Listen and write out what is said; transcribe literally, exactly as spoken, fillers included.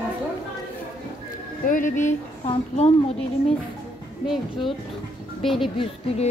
Böyle bir pantolon modelimiz mevcut. Beli büzgülü.